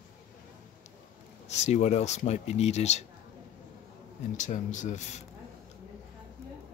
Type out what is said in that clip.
See what else might be needed in terms of.